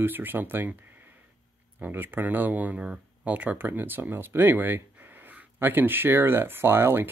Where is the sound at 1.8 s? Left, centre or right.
Right.